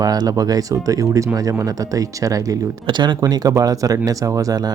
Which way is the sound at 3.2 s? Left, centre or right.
Right.